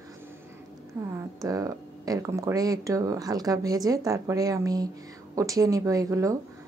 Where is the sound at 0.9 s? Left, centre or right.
Centre.